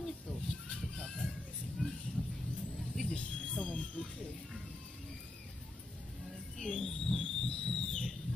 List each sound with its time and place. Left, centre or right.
0.0 s chicken: centre
1.0 s children playing: centre
1.8 s a sound: centre
2.2 s vehicle: centre
2.9 s vehicle: centre
3.3 s music: left
6.6 s a sound: centre